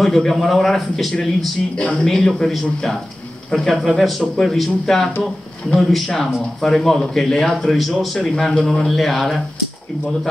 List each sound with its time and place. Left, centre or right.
0.0 s speech: centre
1.8 s speech: left
2.0 s speech: centre